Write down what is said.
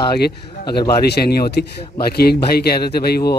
आगे अगर बारिश नहीं होती। बाकी एक भाई कह रहे थे भाई वो।